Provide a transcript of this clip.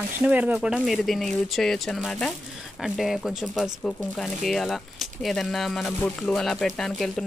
Function వేర్గా కూడా మీరు దీన్ని యూజ్ చేయొచ్చు అనమాట. అంటే కొంచెం పసుపు కుంకానికి అలా ఏదన్నా మన బొట్లు అలా పెట్టడానికి వెళ్తుంటే.